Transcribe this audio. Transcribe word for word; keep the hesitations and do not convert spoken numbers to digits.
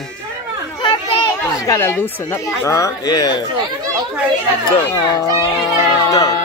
She gotta loosen up. Uh-huh. Yeah. Okay. Go. Go.